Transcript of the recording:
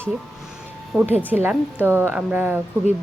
উঠেছিলাম। তো আমরা খুবই।